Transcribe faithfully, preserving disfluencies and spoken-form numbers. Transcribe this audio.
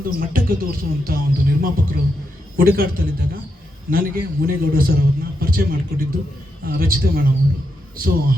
ಒಂದು ಮಟ್ಟಕ್ಕೆ ತೋರಿಸುವಂಥ ಒಂದು ನಿರ್ಮಾಪಕರು ಹುಡುಕಾಡ್ತಲಿದ್ದಾಗ ನನಗೆ ಮುನೇಗೌಡ ಸರ್ ಅವ್ರನ್ನ ಪರಿಚಯ ಮಾಡಿಕೊಟ್ಟಿದ್ದು ಆ, ರಚಿತಾ ಮೇಡಮ್ ಅವರು. ಸೊ.